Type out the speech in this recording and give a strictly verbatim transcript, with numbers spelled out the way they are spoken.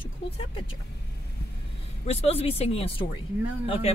Too cool temperature. We're supposed to be singing a story. No, no, Okay,